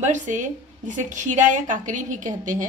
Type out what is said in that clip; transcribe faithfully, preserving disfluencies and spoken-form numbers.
से, जिसे खीरा या काकड़ी भी कहते हैं।